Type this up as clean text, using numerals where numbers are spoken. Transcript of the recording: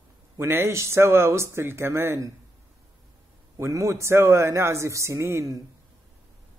ونعيش سوا وسط الكمان، ونموت سوا نعزف سنين.